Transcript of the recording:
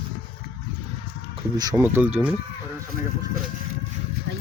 খুবই সমতল জমি।